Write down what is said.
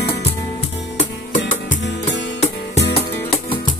(no speech)